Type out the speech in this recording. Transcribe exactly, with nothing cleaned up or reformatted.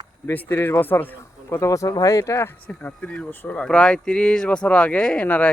বিশ তিরিশ বছর, কত বছর ভাই এটা? তিরিশ বছর। প্রায় তিরিশ বছর আগে এনারা।